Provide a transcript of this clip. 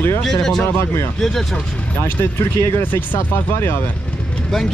Gece çalışıyor. Telefonlara bakmıyor. Gece çalışıyor. Ya işte Türkiye'ye göre 8 saat fark var ya abi. Ben.